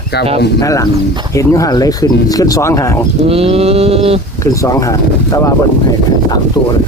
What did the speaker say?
ครับผม นั่นล่ะ เห็นอยู่หั่นเลยขึ้นสองหาง ขึ้นสองหาง แต่ว่าเพิ่นให้สามตัวแล้ว